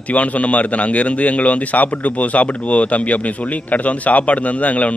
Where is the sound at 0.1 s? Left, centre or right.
Left.